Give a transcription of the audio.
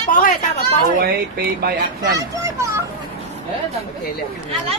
ប៉ោះឯតាប៉ោះ 1 2 3 action។ ជួយបង អេតា OK លក្ខ ឥឡូវ។